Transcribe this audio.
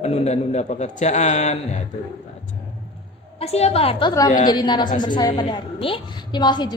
Menunda-nunda pekerjaan, ya itu aja. Terima kasih ya Pak Harto telah menjadi narasumber saya pada hari ini. Terima kasih.